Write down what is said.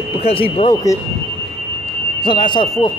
Because he broke it. So that's our fourth.